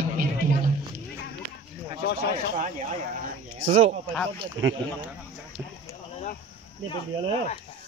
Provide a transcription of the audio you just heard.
สู้ๆ นี่เป็นเบียร์เลย